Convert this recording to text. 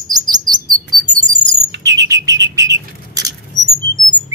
(no speech)